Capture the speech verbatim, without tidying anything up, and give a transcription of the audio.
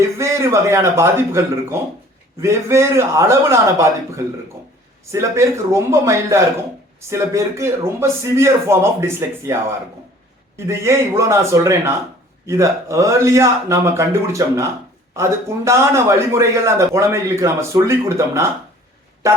வெவ்வேறு வகையான பாதிப்புகள் இருக்கும், வெவ்வேறு அளவிலான பாதிப்புகள் இருக்கும். சில பேருக்கு ரொம்ப மைல்டா இருக்கும், சில பேருக்கு ரொம்ப severe form of டிஸ்லெக்சியாவா இருக்கும். இது ஏன் இவ்வளோ நான் சொல்றேன்னா, இதை ஏர்லியா நாம கண்டுபிடிச்சோம்னா, அதுக்குண்டான வழிமுறைகள் அந்த குழந்தைகளுக்கு நம்ம சொல்லி கொடுத்தோம்னா.